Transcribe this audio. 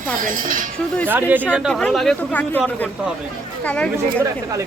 পাবেন। শুধু যার যে ডিজাইনটা ভালো লাগে খুবই দ্রুত অর্ডার করতে হবে। কালারগুলো দেখেন।